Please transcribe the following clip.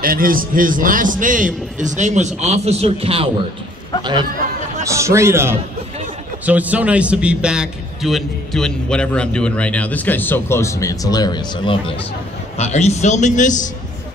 And his last name, his name was Officer Coward. I have straight up. So it's so nice to be back doing whatever I'm doing right now. This guy's so close to me. It's hilarious. I love this. Are you filming this?